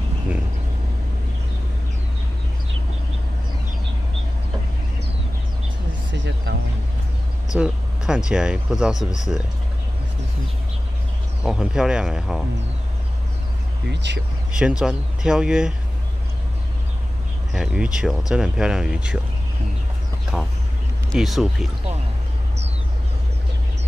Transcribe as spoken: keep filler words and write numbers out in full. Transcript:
嗯。这是这些单位。这看起来不知道是不是欸。是是。哦，很漂亮哎哈。嗯。鱼球。旋转跳跃。哎，鱼球真的很漂亮，鱼球。嗯。好，艺术品。哇。